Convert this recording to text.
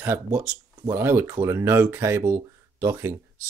have what I would call a no cable docking